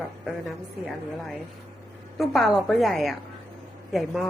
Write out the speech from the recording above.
แบบน้ำเสียหรืออะไร ตู้ปลาเราก็ใหญ่อะ ใหญ่มาก